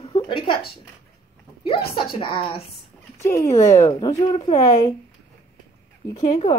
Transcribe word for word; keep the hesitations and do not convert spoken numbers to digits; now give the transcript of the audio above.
Ready, catch. You're such an ass. Jadie Lou, don't you want to play? You can't go.